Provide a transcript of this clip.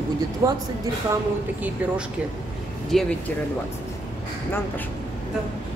Будет 20 дирхам, и вот такие пирожки 9-20. Да, Наташа? Да.